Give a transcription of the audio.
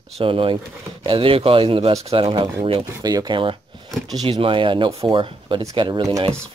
So annoying. Yeah, the video quality isn't the best because I don't have a real video camera. Just use my Note 4, but it's got a really nice